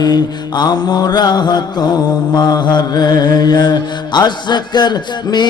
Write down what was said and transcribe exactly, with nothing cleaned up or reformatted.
আমরা তোমার আশকের।